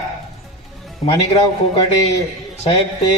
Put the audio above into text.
माणिकराव कोकाटे साहेब ते.